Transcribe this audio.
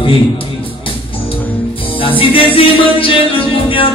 Dar zi de zi mă cer cu viață.